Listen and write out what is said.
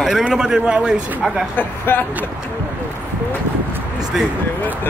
Hey, let me know about that right away shit. I got you. Steve.